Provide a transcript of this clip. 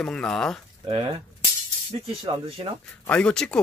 먹나? 예. 미키 씨는 안 드시나? 아, 이거 찍고.